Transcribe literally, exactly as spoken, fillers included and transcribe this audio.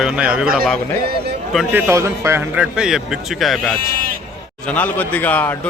ఉన్నాయి, అవి కూడా బాగున్నాయి. Twenty thousand five hundred पे ये बिक चुका है బ్యాచ్. జనాలు కొద్దిగా అడ్డు.